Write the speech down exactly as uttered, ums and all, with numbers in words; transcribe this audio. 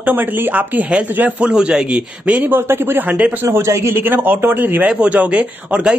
Automatically आपकी health जो है फुल हो जाएगी। मैं ये नहीं बोलता कि पूरी हंड्रेड परसेंट हो जाएगी, लेकिन आप ऑटोमेटिकली रिवाइव हो जाओगे। और गाइस।